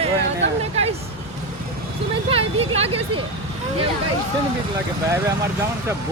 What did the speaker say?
તમને કહીશ સુમેશભાઈ, બીક લાગે છે એમ કહીશ. શેની બીક લાગે ભાઈ? હવે અમારે જવાનું છે.